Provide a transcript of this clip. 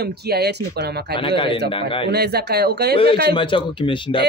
Mkia yet niko na makalio. Manake alinidanganya. Unaweza ukaweza Wewe chuma chako kimeshinda.